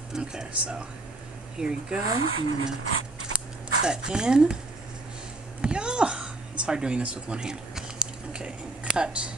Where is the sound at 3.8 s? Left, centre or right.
Right.